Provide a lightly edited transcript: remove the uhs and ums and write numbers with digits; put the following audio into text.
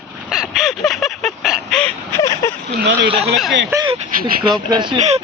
Manu udah kelek. Crop.